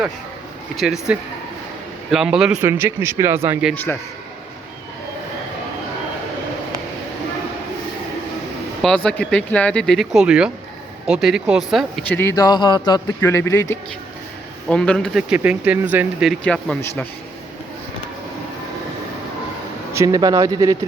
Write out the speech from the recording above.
İçerisi lambaları sönecekmiş birazdan gençler. Bazı kepenklerde delik oluyor. O delik olsa içeriği daha rahatlık görebilirdik. Onların da kepenklerin üzerinde delik yapmamışlar. Şimdi ben Aydın.